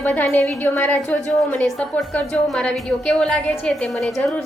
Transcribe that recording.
બધાને વિડીયો મારા જોજો, મને સપોર્ટ કરજો. મારા વિડીયો કેવો લાગે છે તે મને જરૂર.